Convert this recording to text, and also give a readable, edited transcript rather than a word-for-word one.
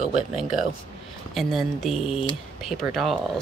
Whitman go. And then the paper dolls.